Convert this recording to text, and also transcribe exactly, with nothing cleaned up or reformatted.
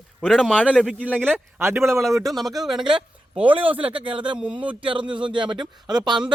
ഒരുപാട് മഴ ലഭിക്കില്ലെങ്കിൽ അടിപൊളി വിളവ് കിട്ടും. നമുക്ക് വേണമെങ്കിൽ പോളി ഹൗസിലൊക്കെ കേരളത്തിലെ മുന്നൂറ്റി അറുപത് ദിവസം ചെയ്യാൻ പറ്റും. അത് പന്തൽ.